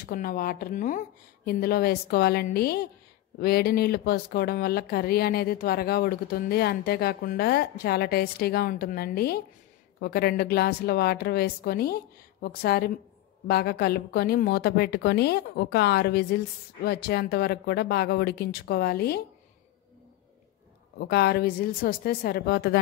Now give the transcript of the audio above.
కున్న వాటర్ను ఇందులో వేసుకోవాలండి. వేడి నీళ్లు పోసుకోవడం వల్ల కర్రీ అనేది త్వరగా ఉడుకుతుంది, అంతేకాకుండా చాలా టేస్టీగా ఉంటుందండి. ఒక 2 గ్లాసుల వాటర్ వేసుకొని ఒకసారి బాగా కలుపుకొని మూత పెట్టుకొని ఒక 6 విజిల్స్ వచ్చేంత వరకు కూడా బాగా ఉడికించుకోవాలి. ఒక 6 విజిల్స్ వస్తే సరిపోతుంది.